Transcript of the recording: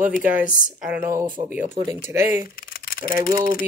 Love you guys. I don't know if I'll be uploading today, but I will be.